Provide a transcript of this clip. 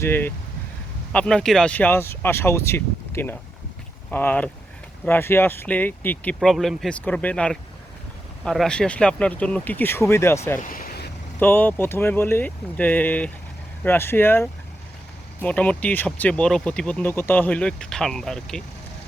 যে আপনার কি রাশিয়া আসা উচিত কিনা, আর রাশিয়া আসলে কি কি প্রবলেম ফেস করবেন, আর আর রাশিয়া আসলে আপনার জন্য কি কি সুবিধা আছে আর কি। তো প্রথমে বলি যে রাশিয়ার মোটামুটি সবচেয়ে বড় প্রতিবন্ধকতা হইল একটু ঠান্ডা আর কি।